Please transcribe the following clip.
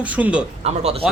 খুব সুন্দর। আমার কথা।